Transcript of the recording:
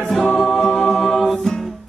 Jezus.